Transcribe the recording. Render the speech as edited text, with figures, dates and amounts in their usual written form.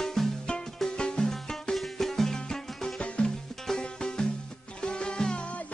(no speech)